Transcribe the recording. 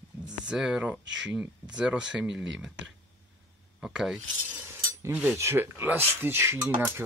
0,6 mm. Ok? Invece l'asticina che